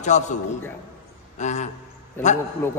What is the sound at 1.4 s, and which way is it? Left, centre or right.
Speech, left.